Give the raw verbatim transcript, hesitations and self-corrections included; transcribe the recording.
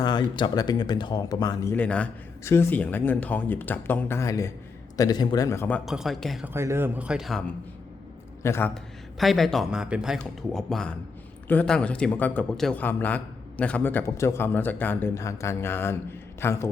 หยิบจับอะไรเป็นเงินเป็นทองประมาณนี้เลยนะ ชื่อเสียงและเงินทองหยิบจับต้องได้เลย แต่ The Temperance หมายความว่าค่อยๆ แก้ค่อยๆเริ่มค่อยๆทำ นะครับไพ่ใบต่อมาเป็นไพ่ของ Two of Wands ดวงชะตาของชาวราศีมังกรกับพบเจอความรักนะครับเมื่อกับพบเจอความรักจากการเดินทางการงานทางโซ